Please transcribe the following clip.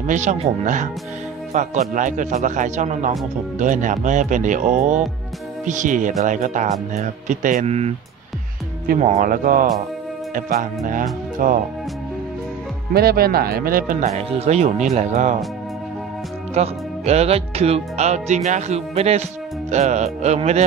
ไม่ช่องผมนะ ฝากกดไลค์กด Subscribe ช่องน้องๆของผมด้วยนะครับไม่ว่าเป็นไอโอ๊คพี่เขตอะไรก็ตามนะครับ พี่เตน พี่หมอแล้วก็ไอ้ปังนะ ก็ ไม่ได้ไปไหนไม่ได้ไปไหนคือก็อยู่นี่แหละก็คือเอาจริงนะคือไม่ได้ ไม่ได้